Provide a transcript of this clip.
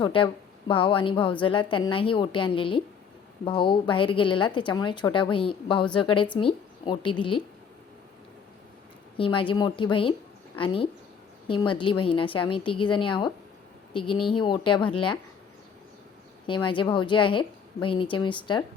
छोट्या भाऊ आणि भाऊजला त्यांनाही ओटी आणलेली. भाऊ बाहेर गेलेला, त्याच्यामुळे छोट्या भाऊजकडेच मी ओटी दिली. ही माझी मोठी बहीण आणि ही मधली बहीण, अशा आम्ही तिघीजणी आहोत. तिघींनीही ओट्या भरल्या. हे माझे भाऊजी आहेत, बहिणीचे मिस्टर.